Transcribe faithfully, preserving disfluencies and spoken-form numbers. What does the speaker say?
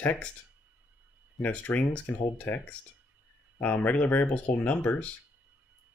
Text, you know, strings can hold text. Um, regular variables hold numbers.